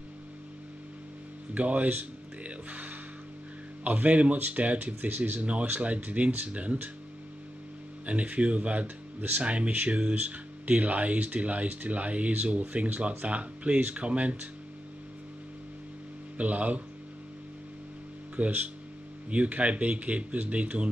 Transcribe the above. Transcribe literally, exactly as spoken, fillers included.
Guys, I very much doubt if this is an isolated incident, and if you have had the same issues, delays, delays, delays, or things like that, please comment below, because U K beekeepers need to